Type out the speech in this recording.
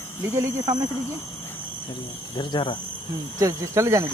लीजिए लीजिए, सामने से लीजिए। अरे इधर जा रहा। चले जाने।